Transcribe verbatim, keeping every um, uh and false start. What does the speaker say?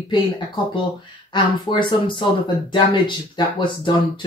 Paying a couple um, for some sort of a damage that was done to.